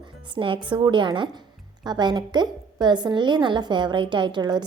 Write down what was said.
Snacks കൂടിയാണ്. അപ്പോൾ എനിക്ക് പേഴ്സണലി നല്ല ഫേവറേറ്റ് ആയിട്ടുള്ള ഒരു